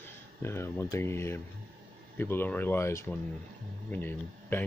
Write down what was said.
One thing people don't realize when you bang